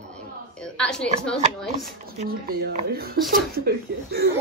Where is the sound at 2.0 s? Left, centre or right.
Right.